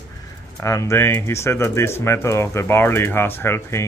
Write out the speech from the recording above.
And then he said that this method of the barley has helped him.